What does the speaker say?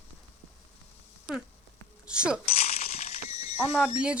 Hı. Şu. Ana bile.